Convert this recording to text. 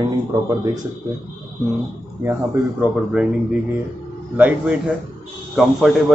Branding proper देख सकते हैं। यहाँ पे भी प्रॉपर ब्रांडिंग दी गई है। लाइट वेट है, कंफर्टेबल।